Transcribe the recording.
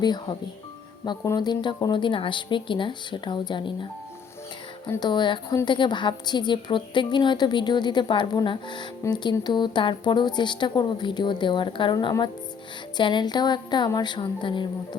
হবে বা কোনো দিনটা কোনো দিন আসবে কি না সেটাও জানি না। তো এখন থেকে ভাবছি যে প্রত্যেক দিন হয়তো ভিডিও দিতে পারবো না, কিন্তু তারপরেও চেষ্টা করব ভিডিও দেওয়ার, কারণ আমার চ্যানেলটাও একটা আমার সন্তানের মতো।